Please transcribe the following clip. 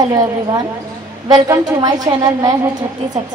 Hello everyone, welcome to my channel. मैं हूं तृप्ति।